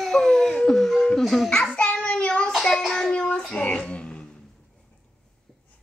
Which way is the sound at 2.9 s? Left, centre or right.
Centre.